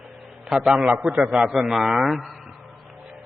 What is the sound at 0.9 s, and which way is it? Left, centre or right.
Speech, right.